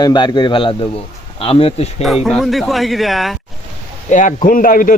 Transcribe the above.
আমি বাইর করে ফেলা দেবো। আমি হচ্ছে সেই মাস্তান। হুমুন্দি কয় কিরা? 1 ঘন্টার ভিতর।